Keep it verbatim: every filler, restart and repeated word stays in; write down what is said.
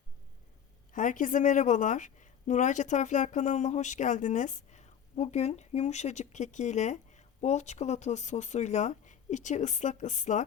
Herkese merhabalar. Nurayca Tarifler kanalına hoş geldiniz. Bugün yumuşacık kekiyle, bol çikolata sosuyla, içi ıslak ıslak.